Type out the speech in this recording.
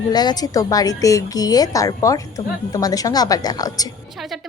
ভুলে গেছি। তো বাড়িতে গিয়ে তারপর তোমাদের সঙ্গে আবার দেখা হচ্ছে। 4:30।